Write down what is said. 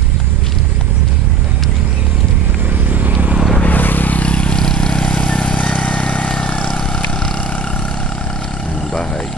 Ayan ang bahay.